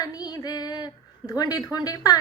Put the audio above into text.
पाणी दे, धोंडी धोंडी.